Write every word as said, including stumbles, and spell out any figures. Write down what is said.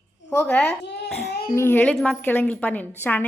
ಹೋಗ. ನೀ ಹೇಳಿದ ಮಾತು ಕೇಳಂಗಿಲ್ಪ ನೀನು ಶಾಣೆ.